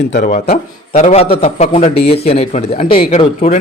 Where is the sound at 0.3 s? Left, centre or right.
Left.